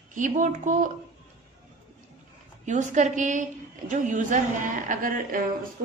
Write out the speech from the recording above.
Keyboard को use करके जो यूज़र है अगर उसको।